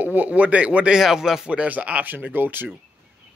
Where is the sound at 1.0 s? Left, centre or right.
Centre.